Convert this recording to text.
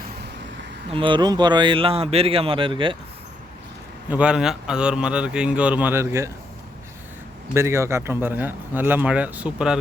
நம்ம ரூம் போகிற வழியெல்லாம் பேரிக்காய் மரம் இருக்குது. இங்கே பாருங்கள், அது ஒரு மரம் இருக்குது, இங்கே ஒரு மரம் இருக்குது. பேரிக்காவை காட்டுறோம் பாருங்கள். நல்லா மழை சூப்பராக.